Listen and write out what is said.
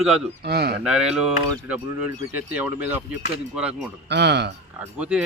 కాదు, ఎన్ఆర్ఐలో డబ్బులు వాళ్ళు పెట్టేస్తే ఎవరి మీద అప్పు చెప్తే అది ఇంకో రకంగా ఉంటుంది. కాకపోతే.